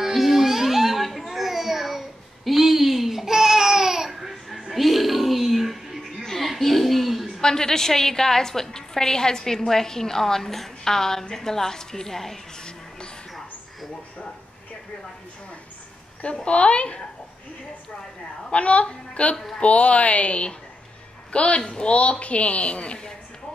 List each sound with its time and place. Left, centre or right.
0.0 s a sound: centre
6.2 s music: centre
6.6 s a sound: centre
7.4 s a woman's voice: centre
16.4 s a man's voice: left
18.5 s a woman's voice: left
19.3 s a woman's voice: centre
19.6 s a woman's voice: left
21.9 s a woman's voice: left